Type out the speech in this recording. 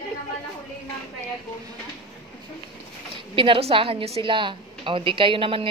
Naman nahuli, ma'am, kaya go muna. Pinarusahan nyo sila. O, di kayo naman.